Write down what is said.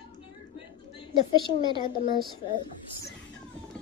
The fishing mat had the most votes.